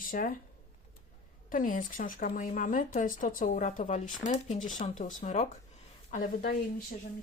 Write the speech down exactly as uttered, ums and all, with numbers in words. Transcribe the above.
Się. To nie jest książka mojej mamy, to jest to, co uratowaliśmy, pięćdziesiąty ósmy rok, ale wydaje mi się, że mi